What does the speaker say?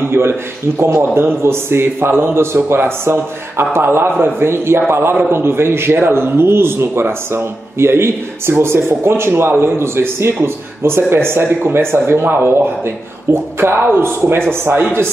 Olha, incomodando você, falando ao seu coração. A palavra vem e a palavra quando vem gera luz no coração. E aí, se você for continuar lendo os versículos, você percebe que começa a haver uma ordem. O caos começa a sair de